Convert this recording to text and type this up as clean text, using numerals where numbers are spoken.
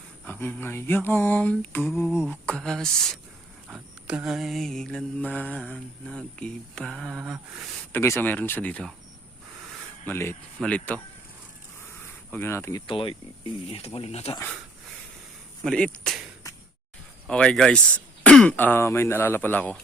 Ang ngayon, bukas, at kailanman nag-iba. Ito guys, meron siya dito. Maliit. Maliit to. Huwag na natin ituloy. Tumalon na ta. Maliit. Okay guys, may naalala pala ako.